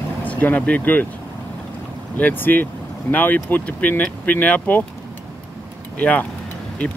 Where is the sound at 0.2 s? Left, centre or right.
Left.